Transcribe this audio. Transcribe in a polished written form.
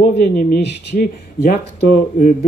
Głowie nie mieści, jak to